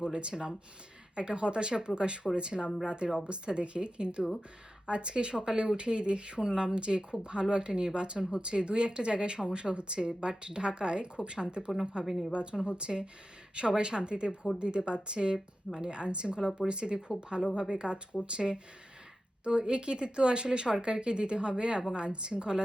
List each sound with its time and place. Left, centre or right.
0.0 s speech: right
12.0 s speech: centre
12.3 s speech: right